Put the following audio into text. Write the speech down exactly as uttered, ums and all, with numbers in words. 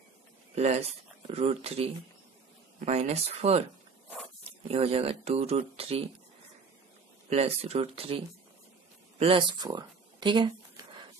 plus root three minus four, ये हो जाएगा two root three plus root three plus four, ठीक है।